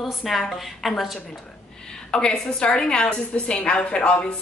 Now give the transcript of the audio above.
Little snack, and let's jump into it. Okay, so starting out, this is the same outfit, obviously.